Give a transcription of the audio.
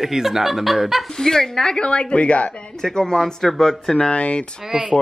He's not in the mood. You are not going to like this. We got Tickle Monster book tonight. All right.